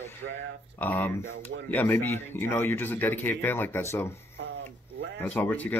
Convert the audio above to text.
Yeah, maybe, you know, you're just a dedicated fan like that, so that's why we're together.